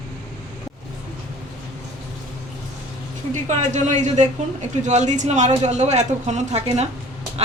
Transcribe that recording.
ছুটি করার জন্য এই যে দেখুন একটু জল দিয়েছিলাম, আরও জল দেবো, এত ঘন থাকে না।